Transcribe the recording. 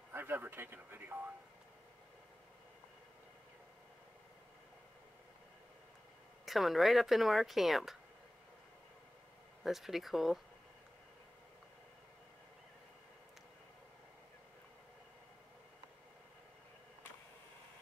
I've never taken a video on it. Coming right up into our camp. That's pretty cool.